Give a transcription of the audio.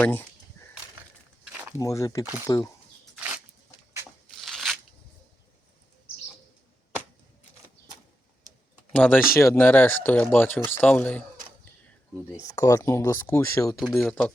Може б і купив. Надо ще одне решту, я бачу, вставляю. Куди? Скатну доску ще отуди отак.